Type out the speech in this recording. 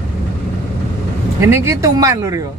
Ini ki tuman, lur, yo.